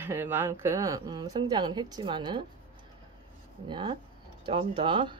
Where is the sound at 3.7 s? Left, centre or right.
Centre.